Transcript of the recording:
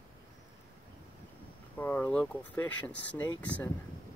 For our local fish and snakes and